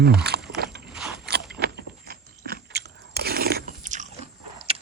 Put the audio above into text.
ม